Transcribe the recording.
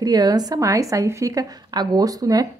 Criança, mas aí fica a gosto, né?